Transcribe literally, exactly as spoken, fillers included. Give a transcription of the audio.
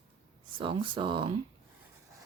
สองสอง